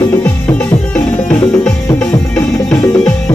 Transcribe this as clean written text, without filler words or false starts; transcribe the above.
(no speech)